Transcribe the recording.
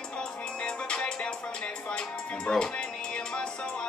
And bro,